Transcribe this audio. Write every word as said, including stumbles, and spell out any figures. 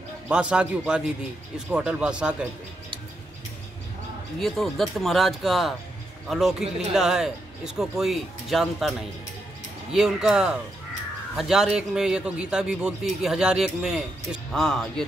बादशाह की उपाधि दी, इसको अटल बादशाह कहते हैं। ये तो दत्त महाराज का अलौकिक लीला है, इसको कोई जानता नहीं है। ये उनका हजार एक में, ये तो गीता भी बोलती है कि हजार एक में इस, हाँ ये।